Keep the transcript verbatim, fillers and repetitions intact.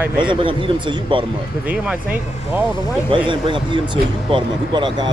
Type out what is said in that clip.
Brothers ain't bring up Edom till you brought him up. But the Edomites ain't all the white The brothers ain't bring up Edom till you brought him up. We brought out guys.